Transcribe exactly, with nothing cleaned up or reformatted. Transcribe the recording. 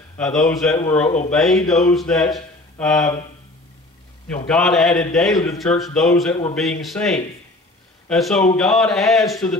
uh, those that were obeyed, those that, um, you know, God added daily to the church those that were being saved. And so God adds to the